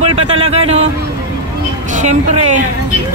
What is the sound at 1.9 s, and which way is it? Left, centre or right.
Speech, right.